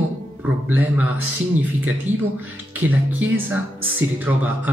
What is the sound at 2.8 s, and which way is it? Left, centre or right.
Speech, centre.